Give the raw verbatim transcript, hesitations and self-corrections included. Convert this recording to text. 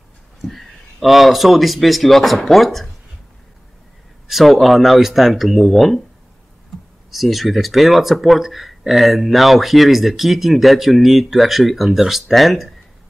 Uh, so this is basically about support. So uh, now it's time to move on, since we've explained about support. And now here is the key thing that you need to actually understand.